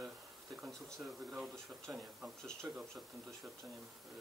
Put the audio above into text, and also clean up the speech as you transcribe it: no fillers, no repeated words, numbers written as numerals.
W tej końcówce wygrało doświadczenie. Pan przestrzegał przed tym doświadczeniem.